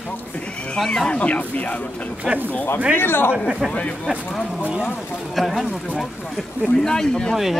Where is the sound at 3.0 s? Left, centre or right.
Left.